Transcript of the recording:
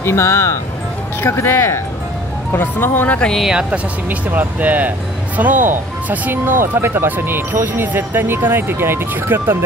今企画でこのスマホの中にあった写真見せてもらって、その写真の食べた場所に今日中に絶対に行かないといけないって企画だったんで。